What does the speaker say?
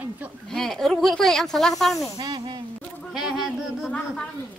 ᱦᱮᱸ, ᱟᱹᱨᱩᱵ ᱟᱹᱜᱩᱭᱮᱫ ᱠᱚᱣᱟᱹᱧ, ᱟᱢ ᱥᱟᱞᱟ ᱦᱟᱛᱟᱲ ᱢᱮ᱾ ᱦᱮᱸ, ᱦᱮᱸ, ᱦᱮᱸ, ᱦᱮᱸ, ᱫᱩ, ᱫᱩ, ᱫᱩ᱾